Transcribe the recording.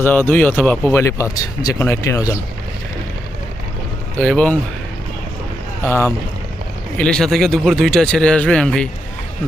যাওয়া 2 অথবা পূবালী 5, যে কোনো একটি নৌযান। তো এবং ইলিশা থেকে দুপুর 2টায় ছেড়ে আসবে এমভি।